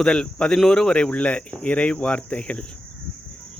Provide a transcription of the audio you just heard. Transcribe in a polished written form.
முதல் 11 வரை உள்ள இறை வார்த்தைகள்.